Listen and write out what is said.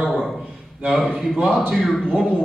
Railroad. Now, if you go out to your local